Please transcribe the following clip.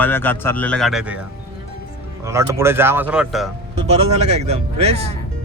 माझ्या चाललेल्या गाड्या आहेत या. मला वाटतं पुढे जाम असं वाटतं. बरं झालं का एकदम फ्रेश?